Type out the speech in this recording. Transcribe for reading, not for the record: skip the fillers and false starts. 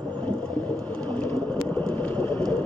(no speech)